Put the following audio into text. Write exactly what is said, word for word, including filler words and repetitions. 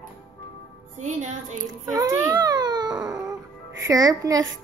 See, now it's eight and fifteen. Ah, sharpness.